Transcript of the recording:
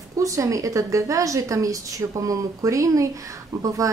Вкусами. Этот говяжий, там есть еще, по-моему, куриный. Бывает.